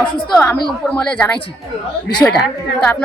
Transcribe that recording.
অসুস্থ, আমি উপর মহলে জানাইছি বিষয়টা। তো আপনার।